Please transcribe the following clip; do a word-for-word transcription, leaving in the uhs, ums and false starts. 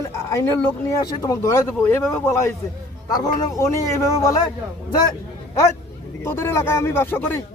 আইনের লোক নিয়ে আসে তোমাকে ধরে দেবো, এইভাবে বলা হয়েছে। তারপর উনি- উনি এইভাবে বলে যে এই তোদের এলাকায় আমি ব্যবসা করি।